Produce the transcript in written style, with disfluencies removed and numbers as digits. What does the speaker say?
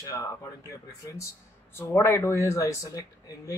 According to your preference. So what I do is I select English.